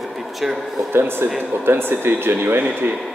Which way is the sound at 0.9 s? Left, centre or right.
Right.